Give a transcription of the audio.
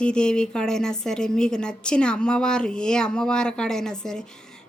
దేవి కాడైనా సరే, మీకు నచ్చిన అమ్మవారు ఏ అమ్మవారి కాడైనా సరే.